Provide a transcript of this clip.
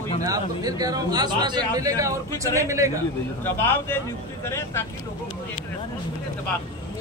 मैं आपको फिर कह रहा हूँ, आश्वासन मिलेगा और कुछ नहीं मिलेगा। जवाबदेह नियुक्ति करें ताकि लोगों को एक रेस्पॉन्स मिले, जवाब।